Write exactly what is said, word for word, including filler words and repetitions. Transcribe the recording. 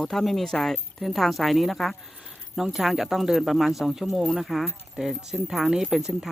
ถ้าไม่มีสายเส้นทางสายนี้นะคะ น้องช้างจะต้องเดินประมาณ สอง ชั่วโมงนะคะ แต่เส้นทางนี้เป็นเส้นทาง